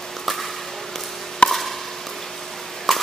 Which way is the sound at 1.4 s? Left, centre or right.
Left.